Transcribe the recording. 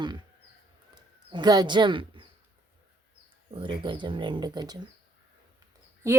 கஜம், ஒரு கஜம், ரெண்டு கஜம்.